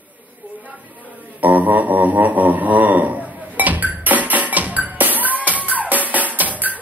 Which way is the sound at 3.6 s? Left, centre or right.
Right.